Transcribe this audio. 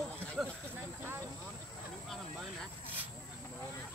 អស់10000ណា។